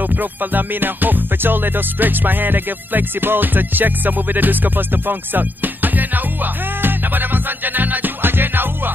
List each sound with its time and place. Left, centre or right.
0.0 s music: right